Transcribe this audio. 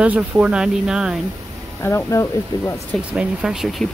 Those are $4.99. I don't know if Big Lots takes manufacturer coupons.